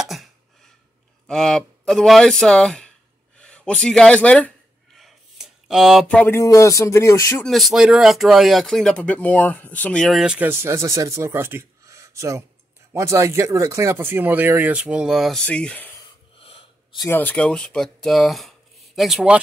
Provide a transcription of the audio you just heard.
Otherwise, we'll see you guys later. Probably do some video shooting this later after I cleaned up a bit more some of the areas, because, as I said, it's a little crusty. So once I get rid of, clean up a few more of the areas, we'll see how this goes. But thanks for watching.